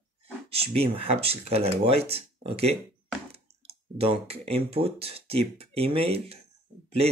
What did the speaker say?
شبيه ما حبش ال color white؟ OK، donc input type email.